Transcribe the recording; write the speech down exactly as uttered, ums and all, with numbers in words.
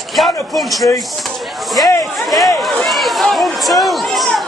Counter punch, Reece. Yes, yes. One, two.